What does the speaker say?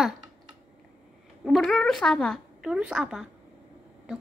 Terus apa? Terus apa?